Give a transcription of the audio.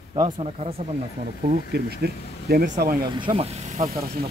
Daha sonra kara sabandan sonra pulluk girmiştir. Demir saban yazmış ama halk arasında.